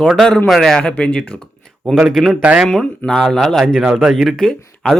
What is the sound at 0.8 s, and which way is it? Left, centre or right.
Speech, centre.